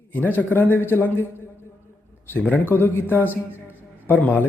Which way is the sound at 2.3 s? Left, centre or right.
Left.